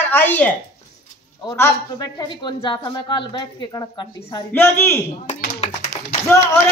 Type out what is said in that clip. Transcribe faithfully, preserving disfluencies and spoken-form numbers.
आई है। और आप तो बैठे भी कौन जाता, मैं कल बैठ के कणक काटी सारी। लो जी जो। और।